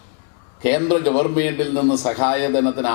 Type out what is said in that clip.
കേന്ദ്ര ഗവൺമെന്റിൽ നിന്ന് സഹായധനത്തിന്.